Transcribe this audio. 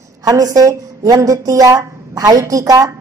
हम इसे यम द्वितीया, भाई टीका।